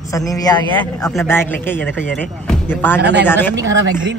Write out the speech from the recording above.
सन्नी भी आ गया है अपना बैग लेके, ये देखो ये रे, ये 5 बंदे जा रहे हैं।